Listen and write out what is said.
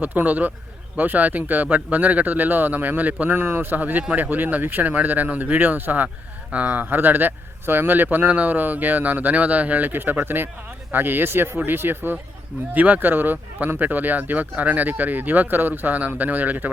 ಹೊತ್ಕೊಂಡು ಹೋದರು. ಬಹುಶಃ I think ಬನ್ನೇರುಘಟ್ಟದಲ್ಲೆಲ್ಲೋ ನಮ್ಮ MLA ಪೊನ್ನಣ್ಣನವರು ಸಹ ವಿಸಿಟ್ ಮಾಡಿ ಹುಲಿಯನ್ನು ವೀಕ್ಷಣೆ ಮಾಡಿದ್ದಾರೆ ಅನ್ನೋ ಒಂದು ವಿಡಿಯೋ ಸಹ ಹರಿದಾಡಿದೆ. ಸೊ MLA ಪೊನ್ನಣ್ಣನವರಿಗೆ ನಾನು ಧನ್ಯವಾದ ಹೇಳಲಿಕ್ಕೆ ಇಷ್ಟಪಡ್ತೀನಿ. ಹಾಗೆ ACF, DCF Diwakar ಅವರು, ಪೊನ್ನಂಪೇಟೆ ವಲಯ ಅರಣ್ಯಾಧಿಕಾರಿ ದಿವಾಕರ್ ಅವ್ರಿಗೂ ಸಹ ನಾನು ಧನ್ಯವಾದ ಹೇಳಲಿಕ್ಕೆ ಇಷ್ಟಪಡ್ತೀನಿ.